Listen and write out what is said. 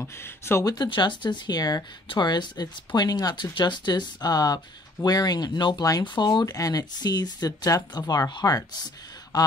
So with the Justice here, Taurus, it's pointing out to justice wearing no blindfold, and it sees the depth of our hearts.